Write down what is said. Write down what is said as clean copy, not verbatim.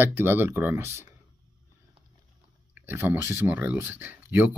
Activado el Cronos. El famosísimo Reduce. Yo.